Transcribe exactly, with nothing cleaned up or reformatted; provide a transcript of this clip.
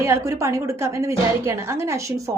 ഇയാൾക്കൊരു പണി കൊടുക്കാം എന്ന് വിചാരിക്കുകയാണ്. അങ്ങനെ അശ്വിൻ ഫോൺ.